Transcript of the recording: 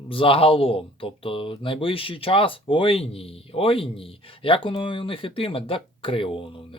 Загалом, тобто, в найближчий час, ой ні, ой ні. Як воно у них ітиме, да криво воно в них.